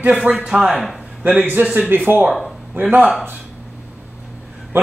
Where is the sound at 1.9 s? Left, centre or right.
Right.